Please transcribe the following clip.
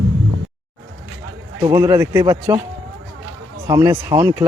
তো বন্ধুরা দেখতেই পাচ্ছ সামনে সাউন্ড।